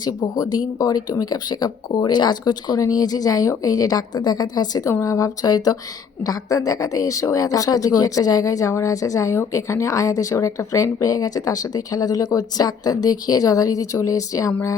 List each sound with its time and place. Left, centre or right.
0.0 s speech: left
2.0 s speech: left
4.9 s speech: left
6.2 s speech: left